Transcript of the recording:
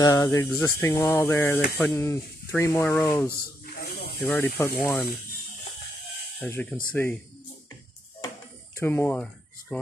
The existing wall there, they're putting three more rows. They've already put one, as you can see. Two more.